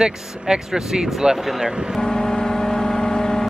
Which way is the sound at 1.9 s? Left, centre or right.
Left.